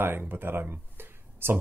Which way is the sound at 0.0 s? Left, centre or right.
Right.